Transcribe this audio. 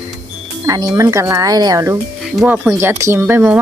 อันนี้มันก็หลายแล้วลูกบัวเพิ่งจะทิ่มไปเมื่อ